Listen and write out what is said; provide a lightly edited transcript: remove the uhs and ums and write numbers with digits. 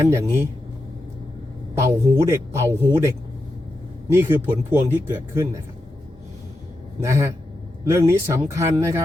อย่างนี้ เป่าหูเด็ก เป่าหูเด็ก นี่คือผลพวงที่เกิดขึ้นนะครับ นะฮะเรื่องนี้สำคัญนะครับ